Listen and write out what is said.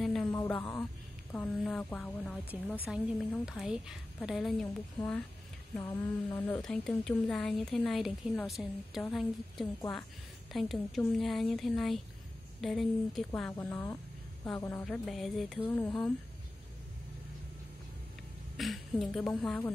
Là màu đỏ, còn quả của nó chín màu xanh thì mình không thấy. Và đây là những búp hoa, nó nở thành từng chùm dài như thế này, đến khi nó sẽ cho thành từng quả, thành từng chùm dài như thế này. Đây là cái quả của nó, quả của nó rất bé dễ thương đúng không? Những cái bông hoa của